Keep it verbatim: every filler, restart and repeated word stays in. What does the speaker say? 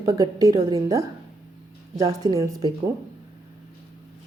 ಸ್ವಲ್ಪ ಗಟ್ಟಿ ಇರೋದ್ರಿಂದ ಜಾಸ್ತಿ ನೆನೆಸ್ಬೇಕು.